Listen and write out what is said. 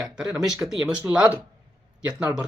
ಆಗ್ತಾರೆ. ರಮೇಶ್ ಕತ್ತಿ ಎಮೋಷನಲ್ ಆದ್ರು ಯತ್ನಾಳ್.